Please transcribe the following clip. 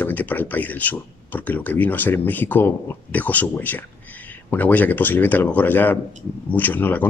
Para el país del sur, porque lo que vino a hacer en México dejó su huella. Una huella que posiblemente a lo mejor allá muchos no la conocen.